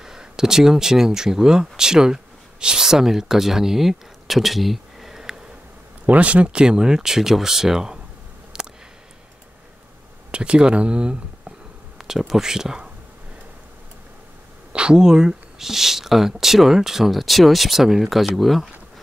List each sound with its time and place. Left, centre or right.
0.0 s speech: centre
6.0 s speech: right
8.5 s a sound: centre
10.3 s speech: centre
12.0 s speech: centre
14.7 s speech: centre